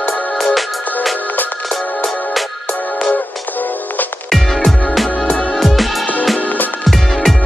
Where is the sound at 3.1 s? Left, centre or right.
Left.